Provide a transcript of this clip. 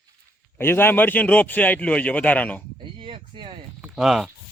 હજી તો આ મરચીનો રોપ છે આટલું હોય છે વધારાનો. હજી એક છે અહીંયા. હા.